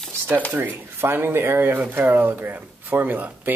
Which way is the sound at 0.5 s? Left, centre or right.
Right.